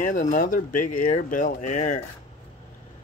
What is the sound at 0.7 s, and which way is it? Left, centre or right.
Speech, left.